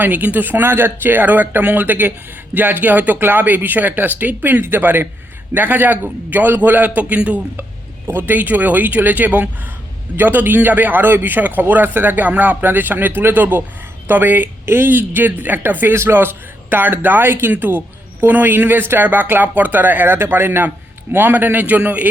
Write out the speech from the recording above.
হয়নি, কিন্তু শোনা যাচ্ছে আরও একটা মহল থেকে যে আজকে হয়তো ক্লাব এই বিষয়ে একটা স্টেটমেন্ট দিতে পারে। দেখা যাক, জল ঘোলা তো কিন্তু হয়েই চলেছে এবং যত দিন যাবে আরও এই বিষয়ে খবর আসতে থাকবে, আমরা আপনাদের সামনে তুলে ধরবো। তবে এই যে একটা ফেস লস, তার দায় কিন্তু কোনো ইনভেস্টার বা ক্লাব কর্তারা এড়াতে পারেন না। মোহামেডানের জন্য।